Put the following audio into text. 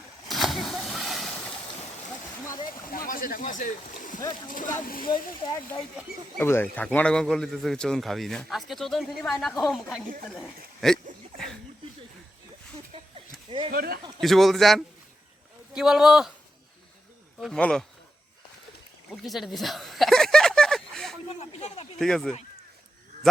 বুঝাই ঠাকুমা ঠাকুমা করলি তো চোদন খাবি না। আজকে চোদন ফিল্ম আয়না কম কাঙ্গিত। এই কিছু বলতে চান? কি বলবো? বলো। উঠকি ছেড়ে দিছ। ঠিক আছে।